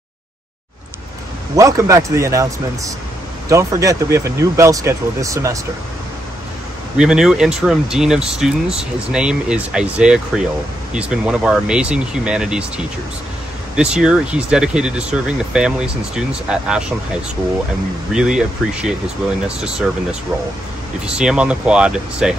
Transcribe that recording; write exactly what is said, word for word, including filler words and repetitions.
Welcome back to the announcements. Don't forget that we have a new bell schedule this semester. We have a new interim dean of students. His name is Isaiah Creel. He's been one of our amazing humanities teachers. This year, he's dedicated to serving the families and students at Ashland High School, and we really appreciate his willingness to serve in this role. If you see him on the quad, say